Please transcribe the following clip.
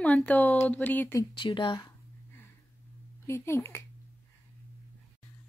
Month old. What do you think, Judah? What do you think?